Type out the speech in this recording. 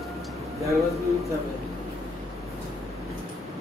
There was no.